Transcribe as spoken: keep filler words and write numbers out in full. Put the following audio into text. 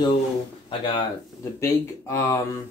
So I got the big um.